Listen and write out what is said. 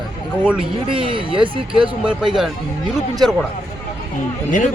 ఇంకా వాళ్ళు ED AC case మరి పైగా నిరూపించారు కూడా.